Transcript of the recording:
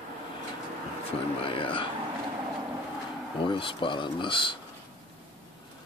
Find my oil spot on this.